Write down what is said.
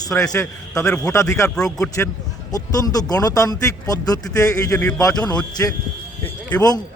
এসে তাদের ভোটাধিকার প্রয়োগ করছেন। অত্যন্ত গণতান্ত্রিক পদ্ধতিতে এই যে নির্বাচন হচ্ছে এবং।